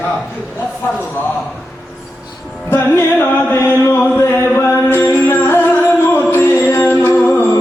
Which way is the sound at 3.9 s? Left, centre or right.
Left.